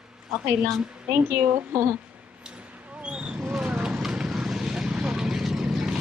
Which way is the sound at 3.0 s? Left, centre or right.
Right.